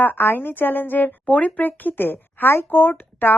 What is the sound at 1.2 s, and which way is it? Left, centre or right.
Speech, left.